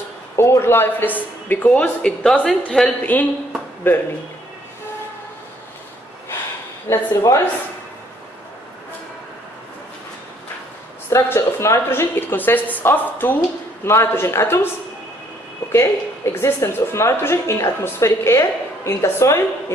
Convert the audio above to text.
Or lifeless? Because it doesn't help in burning. Let's revise. Structure of nitrogen: it consists of two nitrogen atoms. Okay, existence of nitrogen in atmospheric air, in the soil.